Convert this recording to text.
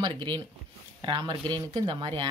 ராமர் கிரீனுக்கு இந்த மாதிரி.